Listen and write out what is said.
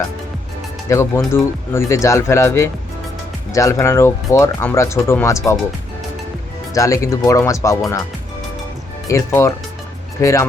দেখো বন্ধু নদীতে জাল ফেলাবে, জাল ফেলানোর পর আমরা ছোট মাছ পাবো, জালে কিন্তু বড় মাছ পাবো না। এরপর ফের আমরা।